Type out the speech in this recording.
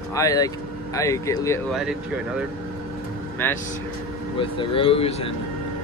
I get led into another mess with the rose and.